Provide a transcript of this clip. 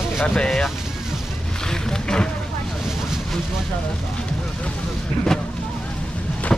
来白啊。